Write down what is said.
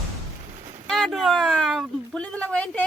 Pulivendula పోయింటే.